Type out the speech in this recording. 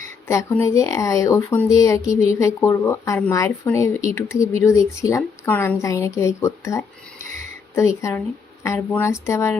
তো এখন ওই যে ওর ফোন দিয়ে আর কি ভেরিফাই করব। আর মায়ের ফোনে ইউটিউব থেকে ভিডিও দেখছিলাম, কারণ আমি জানি না কীভাবে করতে হয়, তো এই কারণে। আর বোন আসতে আবার।